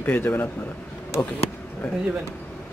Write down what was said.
পেয়ে যাবেন আপনারা। ওকে।